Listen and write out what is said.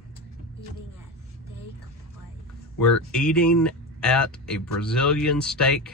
Eating at steak place. We're eating at a Brazilian steak.